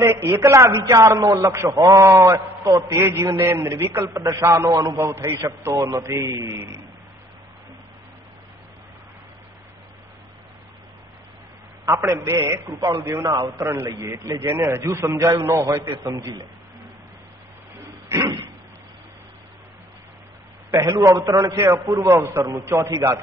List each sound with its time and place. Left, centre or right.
0.0 s a man's voice: right
2.0 s a man's voice: right
3.8 s a man's voice: right
4.1 s a man's voice: right
6.2 s a man's voice: right
12.1 s a man's voice: right
12.5 s a man's voice: right
20.8 s a man's voice: right
22.0 s a man's voice: right